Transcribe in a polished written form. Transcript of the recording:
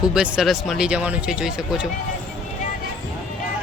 ખૂબ જ સરસ મળી જવાનું છે, જોઈ શકો છો.